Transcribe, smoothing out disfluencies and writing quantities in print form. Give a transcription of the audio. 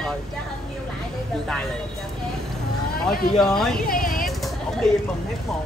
Thôi. Chia tay liền. Thôi chị ơi. Không đi em mừng hết một.